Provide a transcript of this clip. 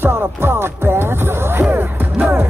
Pump.